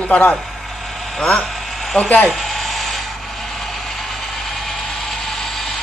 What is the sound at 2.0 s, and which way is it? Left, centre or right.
Speech, left.